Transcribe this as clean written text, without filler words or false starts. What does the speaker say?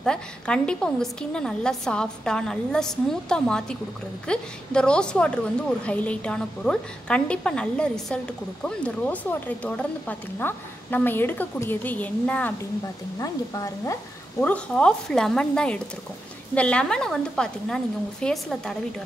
கண்டிப்பாக உங்கள் ஸ்கின்னை நல்லா சாஃப்டாக நல்லா ஸ்மூத்தாக மாற்றி கொடுக்குறதுக்கு இந்த ரோஸ் வாட்டர் வந்து ஒரு ஹைலைட்டான பொருள். கண்டிப்பாக நல்ல ரிசல்ட் கொடுக்கும். இந்த ரோஸ் வாட்டரை தொடர்ந்து பார்த்திங்கன்னா நம்ம எடுக்கக்கூடியது என்ன அப்படின்னு பார்த்திங்கன்னா, இங்கே பாருங்கள், ஒரு ஹாஃப் லெமன் தான் எடுத்திருக்கோம். இந்த லெமனை வந்து பார்த்திங்கன்னா நீங்கள் உங்கள் ஃபேஸில் தடவிட்டு